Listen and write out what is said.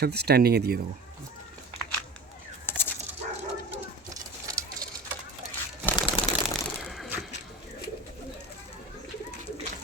সাথে স্ট্যান্ডিংয়ে দিয়ে দেবো।